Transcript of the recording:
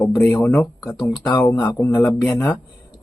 Obreho, no, katong tawo nga akong nalabyan ha.